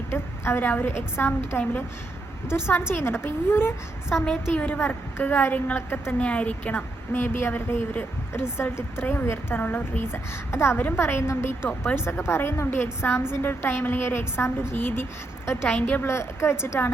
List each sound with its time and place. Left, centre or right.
0.1 s a woman's voice: left
4.1 s a woman's voice: centre
16.0 s a woman's voice: left